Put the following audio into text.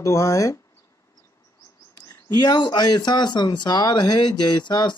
दोहा है, यह ऐसा संसार है जैसा।